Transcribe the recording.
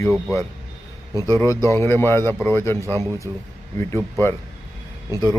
ઉપર. હું તો રોજ ડોંગરે મહારાજના પ્રવચન સાંભળું છું યુટ્યુબ પર. હું તો.